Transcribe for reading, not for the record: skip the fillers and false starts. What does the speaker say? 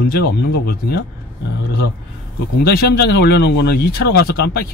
문제가 없는 거거든요. 그래서 그 공단 시험장에서 올려놓은 거는 2차로 가서 깜빡이.